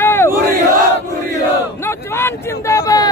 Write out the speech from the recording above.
पूरी हो, पूरी हो। नौजवान जिंदाबाद।